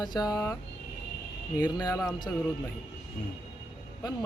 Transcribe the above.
च्या निर्णयाला आमचा विरोध नाही, पण.